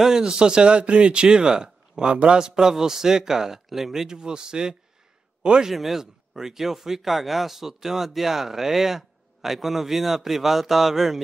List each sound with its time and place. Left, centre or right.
0.0 s speech: centre
5.7 s speech: centre